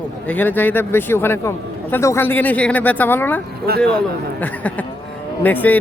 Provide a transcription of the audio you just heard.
এখানে চাহিদা বেশি, ওখানে কম। তাহলে তো ওখান থেকে নিয়ে এসে এখানে বেচা ভালো না? ওটাই ভালো। নেক্সট।